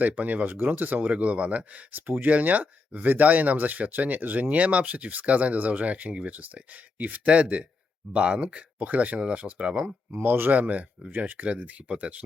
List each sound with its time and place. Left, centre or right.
0.0 s speech: right
1.9 s speech: right
8.1 s speech: right
10.1 s speech: right